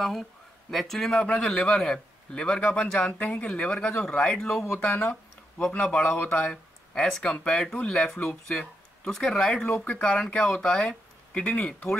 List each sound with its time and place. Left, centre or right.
0.0 s speech: centre
1.1 s a man's voice: centre
7.7 s a man's voice: left